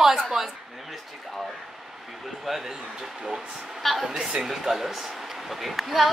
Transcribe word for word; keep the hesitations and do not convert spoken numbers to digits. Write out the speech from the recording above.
Pause, pause. Minimalistic are people who have very limited clothes, only Uh, okay. single colors. Okay. You have.